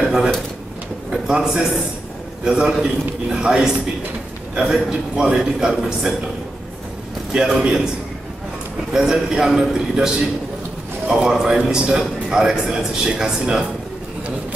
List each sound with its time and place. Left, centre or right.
1.3 s a man's voice: centre
7.3 s a man's voice: centre
8.9 s a man's voice: centre